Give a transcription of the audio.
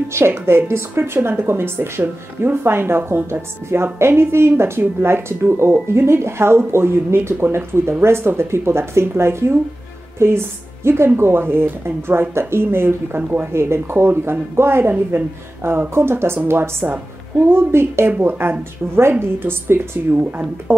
Check the description and the comment section. You'll find our contacts. If you have anything that you'd like to do, or you need help, or you need to connect with the rest of the people that think like you, please, you can go ahead and write the email. You can go ahead and call. You can go ahead and even contact us on WhatsApp. We will be able and ready to speak to you and